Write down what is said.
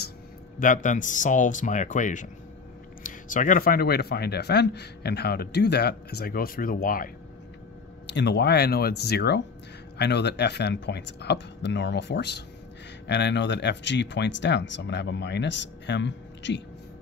That then solves my equation. So I got to find a way to find Fn, and how to do that is I go through the y. In the y, I know it's 0. I know that Fn points up, the normal force, and I know that Fg points down, so I'm going to have a minus mg.